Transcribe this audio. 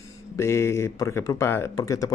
Por ejemplo, porque te